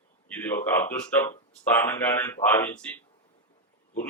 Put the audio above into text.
ఇది ఒక అదృష్ట స్థానంగానే భావించి గురు.